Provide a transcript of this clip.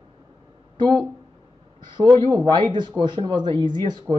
To show you why this question was the easiest question.